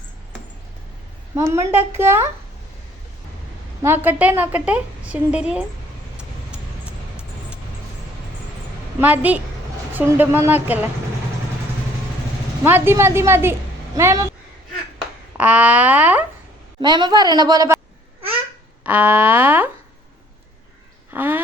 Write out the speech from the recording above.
മമ്മ ഉണ്ടാക്കുക. നോക്കട്ടെ നോക്കട്ടെ, ശുണ്ടരി മതി, ചുണ്ടുമ്മ നോക്കല്ലേ. മതി മതി മതി. മേമ ആ മേമ പറയണ പോലെ ആ ആ.